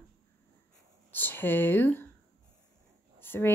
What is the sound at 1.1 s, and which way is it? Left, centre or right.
Speech, left.